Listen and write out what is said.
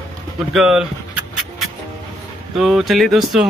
Good girl. तो चलिए दोस्तों।